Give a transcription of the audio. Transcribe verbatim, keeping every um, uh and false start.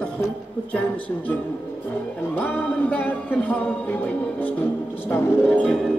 The hope of Janice and Jen, and Mom and Dad can hardly wait for school to start again.